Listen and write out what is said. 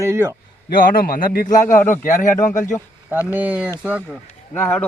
લ્યો. લ્યો હડો, મને બીક લાગે, હડો ઘેર હેડવા કરજો. તમે શું? ના, હેડો.